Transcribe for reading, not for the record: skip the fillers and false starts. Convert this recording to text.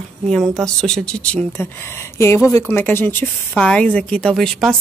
Minha mão tá suja de tinta. E aí eu vou ver como é que a gente faz aqui, talvez